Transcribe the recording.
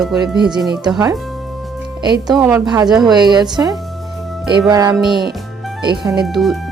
করে ভেজে নিতে হয়। এই তো আমার ভাজা হয়ে গেছে। এবার আমি এখানে।